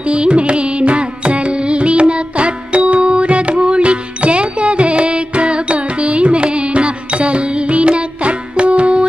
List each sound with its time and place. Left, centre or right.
0.0 s carnatic music: right